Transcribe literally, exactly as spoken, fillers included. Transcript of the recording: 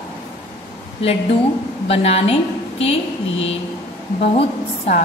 लड्डू बनाने के लिए बहुत सा।